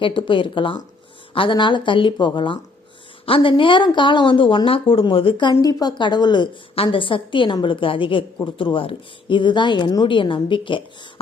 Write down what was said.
கெட்டு போயிருக்கலாம், அதனால் தள்ளி போகலாம். அந்த நேரம் காலம் வந்து ஒன்றா கூடும்போது கண்டிப்பாக கடவுள் அந்த சக்தியை நம்மளுக்கு அதிக கொடுத்துருவார். இதுதான் என்னுடைய நம்பிக்கை.